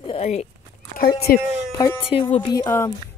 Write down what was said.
Alright, part two. Part two will be.